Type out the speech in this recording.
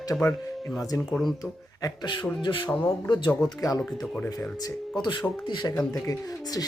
একটাবার ইমাজিন করুন তো, একটা সূর্য সমগ্র জগৎকে আলোকিত করে ফেলছে, কত শক্তি সেখান থেকে সৃষ্টি।